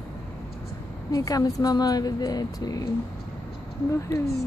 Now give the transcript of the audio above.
Here comes Mama over there too. Woohoo.